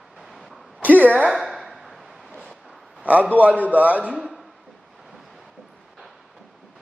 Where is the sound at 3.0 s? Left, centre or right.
Right.